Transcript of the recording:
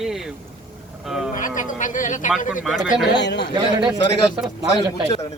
ಮಾಡ್ಕೊಂಡು ಮಾಡ್ಬೇಕು. ಸರ್, ಈಗ 4 ಗಂಟೆ.